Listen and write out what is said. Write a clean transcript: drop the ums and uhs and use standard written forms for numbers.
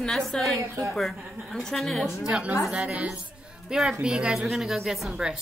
Nessa and Cooper. I'm trying to don't know who that is. Be right back, you guys. We're gonna go get some bread.